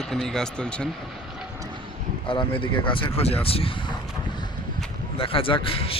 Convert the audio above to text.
তিনি গাছ তুলছেন, আর আমি এদিকে গাছের খোঁজে আছি। দেখা যাক।